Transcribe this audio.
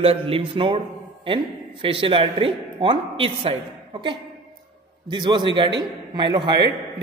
Lymph node and facial artery on each side. Okay, this was regarding mylohyoid.